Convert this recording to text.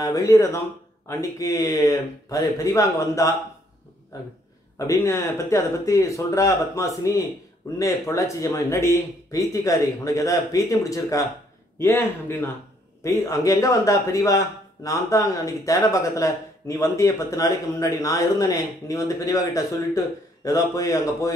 வெள்ளி ரதம் அன்னைக்கு பெரியவாங்க வந்தா அப்படின்னு பற்றி அதை பற்றி சொல்கிறா பத்மாசினி. உன்னே பொள்ளாச்சி ஜெயமா, என்னடி பைத்தியக்காரி, உனக்கு எதாவது பைத்தியம் பிடிச்சிருக்கா? ஏன் அப்படின்னா, அங்கே எங்கே வந்தா பெரியவா? நான் தான் அன்றைக்கி தேனை பக்கத்தில் நீ வந்தியே 10 நாளைக்கு முன்னாடி நான் இருந்தனே, நீ வந்து பெரியவா கிட்ட சொல்லிட்டு ஏதோ போய் அங்கே போய்.